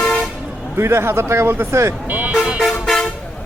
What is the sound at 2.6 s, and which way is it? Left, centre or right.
Toot, centre.